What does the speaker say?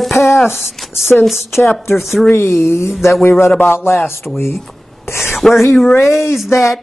Passed since chapter 3 that we read about last week, where he raised that